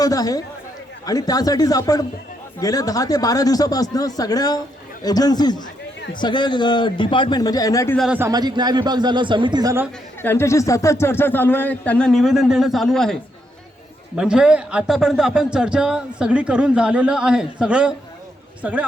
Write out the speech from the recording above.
आहे आणि त्यासाठीच आपण गेल्या 10 ते 12 दिवसापासून सगळ्या एजन्सीज, सगळे डिपार्टमेंट, म्हणजे NIT झालं, सामाजिक न्याय विभाग झालं, समिती झालं, त्यांच्याशी सतत चर्चा चालू आहे, त्यांना निवेदन देणं चालू आहे. म्हणजे आतापर्यंत आपण चर्चा सगळी करून झालेलं आहे, सगळं सगळ्या.